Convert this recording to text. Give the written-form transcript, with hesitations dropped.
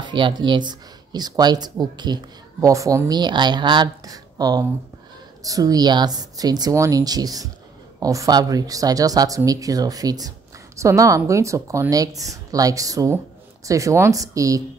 Yard, yes, it's quite okay. But for me, I had 2 yards 21 inches of fabric, so I just had to make use of it. So now I'm going to connect like so. So if you want a